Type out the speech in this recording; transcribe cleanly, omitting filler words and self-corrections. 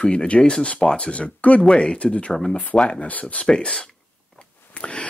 Between adjacent spots is a good way to determine the flatness of space.